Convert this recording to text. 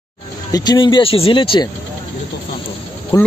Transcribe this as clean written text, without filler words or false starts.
2500 yilichi? Yili 94.